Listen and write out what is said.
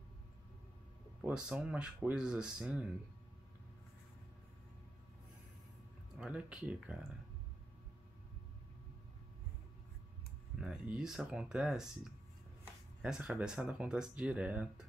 Pô, são umas coisas assim. Olha aqui, cara. Né? E isso acontece. Essa cabeçada acontece direto.